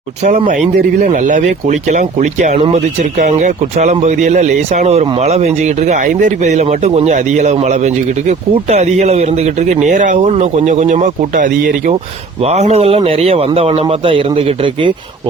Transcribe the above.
குற்றாலம் ஐந்தருவியில நல்லாவே குளிக்கலாம், குளிக்க அனுமதிச்சிருக்காங்க. குற்றாலம் பகுதியில் லேசான ஒரு மழை பெஞ்சுக்கிட்டு இருக்கு. ஐந்தருவி பகுதியில் மட்டும் கொஞ்சம் அதிக அளவு மழை பெஞ்சுக்கிட்டு இருக்கு. கூட்டம் அதிக அளவு இருந்துகிட்டு இருக்கு. நேராகவும் இன்னும் கொஞ்சம் கொஞ்சமா கூட்டம் அதிகரிக்கும். வாகனங்கள்லாம் நிறைய வந்த வண்ணமா தான் இருந்துகிட்டு இருக்கு.